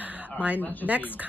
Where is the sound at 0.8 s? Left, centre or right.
Right.